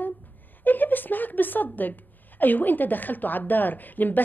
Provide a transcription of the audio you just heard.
اللي بسمعك بصدق. أيوه انت دخلته على الدار.